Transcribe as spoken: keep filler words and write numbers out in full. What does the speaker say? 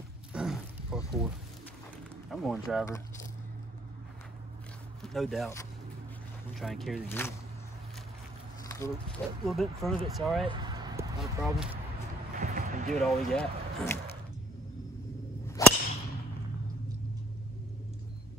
Par four. I'm going driver. No doubt. I'm trying to carry the green. A little, a little bit in front of it's all right. Not a problem. We give it all we got.